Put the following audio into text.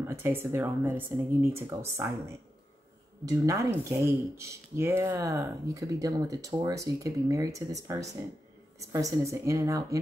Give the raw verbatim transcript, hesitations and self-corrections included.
A taste of their own medicine, and you need to go silent. Do not engage. Yeah, you could be dealing with a Taurus, or you could be married to this person. This person is an in and out.